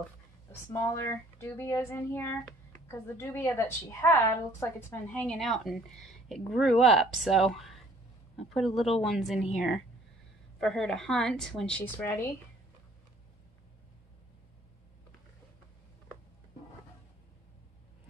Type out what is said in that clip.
The smaller dubias in here, because the dubia that she had looks like it's been hanging out and it grew up, so I put little ones in here for her to hunt when she's ready.